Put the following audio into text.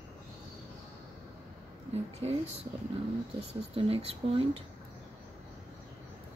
Okay, so now this is the next point.